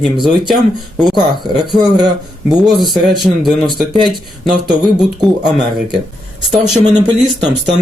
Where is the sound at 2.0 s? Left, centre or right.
Centre.